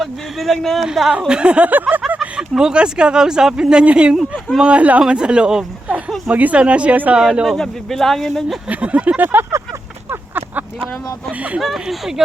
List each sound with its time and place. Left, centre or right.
0.0 s speech: centre
0.9 s speech: centre
1.3 s a woman's voice: centre
2.3 s speech: centre
6.2 s a woman's voice: right
7.4 s speech: centre
8.7 s a woman's voice: right
10.1 s a sound: right
11.6 s speech: centre